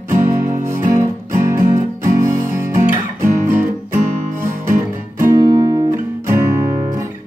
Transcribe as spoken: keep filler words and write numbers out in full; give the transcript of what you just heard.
(no speech)